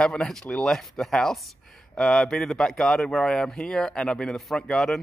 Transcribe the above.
Haven't actually left the house. I've been in the back garden where I am here, and I've been in the front garden.